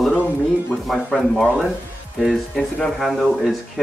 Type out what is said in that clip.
A little meet with my friend Marlon. His Instagram handle is.